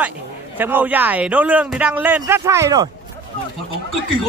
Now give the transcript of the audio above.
Xem mùa giải Đô Lương thì đang lên rất hay rồi. Phát bóng cực kỳ.